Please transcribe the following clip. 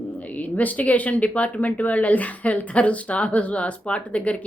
Investigation department వాళ్ళు వెళ్తారు spot దగ్గరికి.